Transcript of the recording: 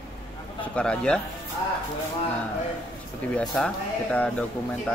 Sukaraja. Nah, seperti biasa kita dokumentasi.